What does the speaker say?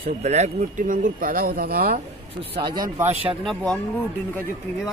So black मिट्टी में अंगूर पैदा होता था। सो शाहजहां बादशाह ना वो अंगूर इनका जो पीने।